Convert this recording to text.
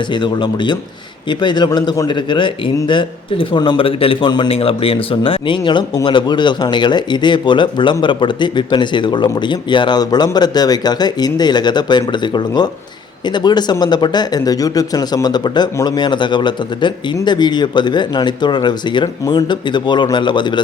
செய்து கொள்ள முடியும். இப்போ இதில் விழுந்து கொண்டிருக்கிற இந்த டெலிஃபோன் நம்பருக்கு டெலிஃபோன் பண்ணீங்க அப்படின்னு சொன்னால் நீங்களும் உங்களோட வீடுகள் காணிகளை இதே போல் விளம்பரப்படுத்தி விற்பனை செய்து கொள்ள முடியும். யாராவது விளம்பர தேவைக்காக இந்த இலக்கத்தை பயன்படுத்திக் கொள்ளுங்க. இந்த வீடு சம்பந்தப்பட்ட இந்த யூடியூப் சேனல் சம்பந்தப்பட்ட முழுமையான தகவலை தந்துட்டேன். இந்த வீடியோ பதிவை நான் இத்துடன் நிறைவு செய்கிறேன். மீண்டும் இது போல ஒரு நல்ல பதிவில்.